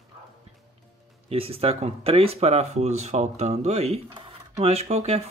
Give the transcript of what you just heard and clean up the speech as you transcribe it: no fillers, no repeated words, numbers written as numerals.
Esse está com 3 parafusos faltando aí, mas de qualquer